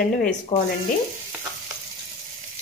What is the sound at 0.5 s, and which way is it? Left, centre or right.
Speech, left.